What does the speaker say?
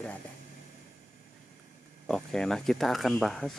Berada. Oke, nah kita akan bahas.